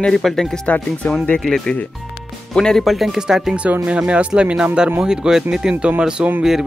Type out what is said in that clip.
पुणेरी पलटन के starting seven देख लेते हैं। पुणेरी पलटन के स्टार्टिंग सेवन में हमें असलम इनामदार, मोहित गोयत, नितिन तोमर, सोमवीर,